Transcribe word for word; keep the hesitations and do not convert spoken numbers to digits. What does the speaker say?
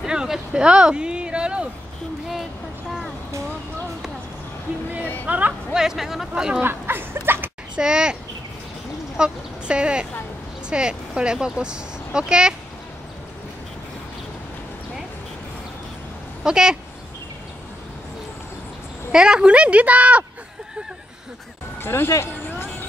Yo. Yo. Loro. Wes mek ngono tok ya. Oh. Sik. Ok, sik. Sik, golek fokus. Oke. Oke. Eh, lagune ndi to? Durung sik.